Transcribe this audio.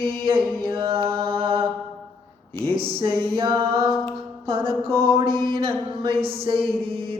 ஐயா. ஏசையா, பல கோடி நன்மை செய்தீர்.